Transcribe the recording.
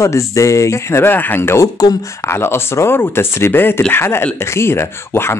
إزاي؟ إحنا بقى هنجاوبكم على أسرار وتسريبات الحلقة الأخيرة.